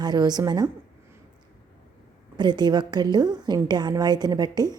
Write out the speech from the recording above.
ఆ రోజు మనం ప్రతి ఒక్కళ్ళు ఇంటి ఆనవాయితీని బట్టి.